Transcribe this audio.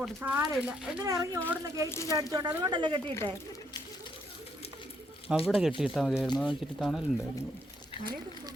സാരമില്ല. എന്തിനാ ഇറങ്ങി ഓടുന്ന ഗേറ്റ് ചാടിച്ചോണ്ട്? അതുകൊണ്ടല്ലേ കെട്ടിയിട്ടേ. അവിടെ കെട്ടിയിട്ടാൽ മതിയായിരുന്നു. അത് ഇച്ചിരി തണലുണ്ടായിരുന്നു. മഴയത്ത്.